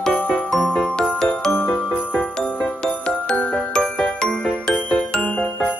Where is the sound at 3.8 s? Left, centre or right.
Left.